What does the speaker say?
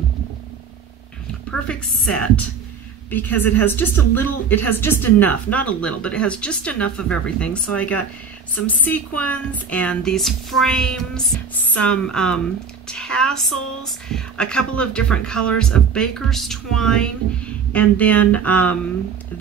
Perfect set because it has just a little, it has just enough, not a little, but it has just enough of everything. So I got some sequins and these frames, some tassels, a couple of different colors of baker's twine, and then